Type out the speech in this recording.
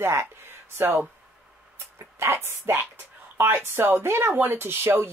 That. So that's that. All right, so then I wanted to show you.